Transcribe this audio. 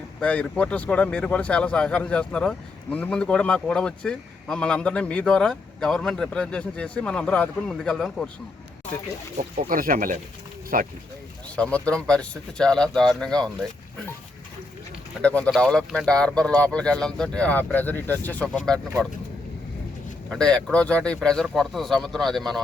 Reporters కూడా మీరు కూడా చాలా సహకారం చేస్తున్నారు. ముందు ముందు కూడా మాకు కూడా వచ్చి మమ్మల్ని అందరినీ మీ ద్వారా గవర్నమెంట్ రిప్రజెంటేషన్ చేసి మనం అందరూ ఆదుకుని ముందుకెళ్దామని కోరుతున్నాం. ఒక్క నిమిషం ఎమ్మెల్యే స్టార్ట్. సముద్రం పరిస్థితి చాలా దారుణంగా ఉంది. అంటే కొంత డెవలప్మెంట్ హార్బర్ లోపలికి వెళ్ళడంతో ఆ ప్రెజర్ ఇటు వచ్చి సుబ్బంపేటను కొడుతుంది. అంటే ఎక్కడో చోట ఈ ప్రెజర్ కొడుతుంది సముద్రం. అది మనం.